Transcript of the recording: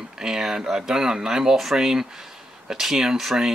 And I've done it on a 9-ball frame, a TM frame.